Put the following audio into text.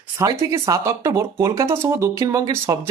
6 থেকে 7 অক্টোবর কলকাতা সহ দক্ষিণবঙ্গের সব।